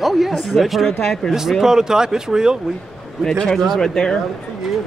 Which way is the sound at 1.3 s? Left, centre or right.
Centre.